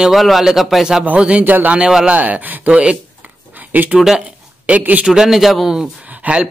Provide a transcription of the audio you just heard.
वाले का पैसा बहुत ही जल्द आने वाला है। तो एक स्टूडेंट ने जब हेल्प।